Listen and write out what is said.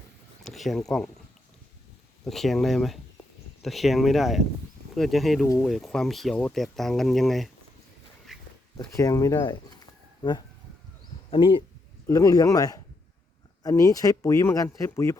ตะแคงกล้อง ตะแคงได้ไหม ตะแคงไม่ได้ เพื่อจะให้ดูความเขียวแตกต่างกันยังไง ตะแคงไม่ได้ นะ อันนี้เหลืองๆหน่อย อันนี้ใช้ปุ๋ยเหมือนกันใช้ปุ๋ย